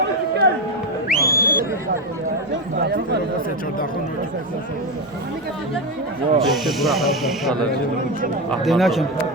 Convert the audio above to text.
Dê nekin.